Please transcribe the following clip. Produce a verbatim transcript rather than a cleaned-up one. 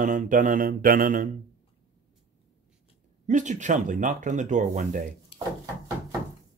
Dun dun dun dun. Mister Chumbley knocked on the door one day.